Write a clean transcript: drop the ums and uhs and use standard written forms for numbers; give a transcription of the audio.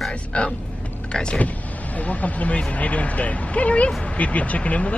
Guys, oh, the guy's here. Hey, welcome to the Meridien. How you doing today? Good, how are you? Good, good. Checking in with